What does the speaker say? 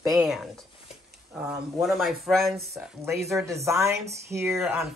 Band. One of my friends, Lazer Designs, here on